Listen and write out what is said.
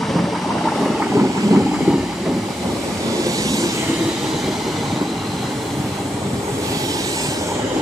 (no speech)